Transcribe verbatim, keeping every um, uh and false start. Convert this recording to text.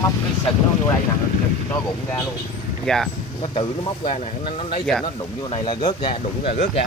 Móc cái sừng nó vô đây nè, nó rụng ra luôn. Dạ. Nó tự nó móc ra nè, nó, nó lấy Dạ. nó đụng vô này là rớt ra, đụng ra rớt ra.